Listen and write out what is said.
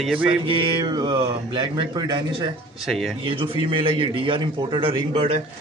ये भी ये ब्लैक मैक पर डैनिश है। सही है। ये जो फीमेल है ये DR imported है, रिंग बर्ड है।